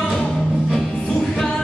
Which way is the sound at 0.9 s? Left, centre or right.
Centre.